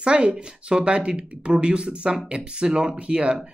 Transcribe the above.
so that it produces some epsilon here.